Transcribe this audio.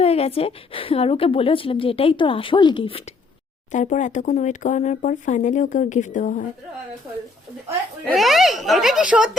হয়ে গেছে। আর ওকে বলেওছিলাম যে এটাই তোর আসল গিফট। তারপর এতক্ষণ ওয়েট করানোর পর ফাইনালি ওকে ওর গিফট দেওয়া হয়। এই, এটা কি সত্যি?